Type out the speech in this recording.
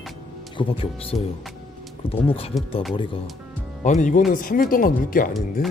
이거밖에 없어요. 그리고 너무 가볍다 머리가. 아니 이거는 3일 동안 울 게 아닌데?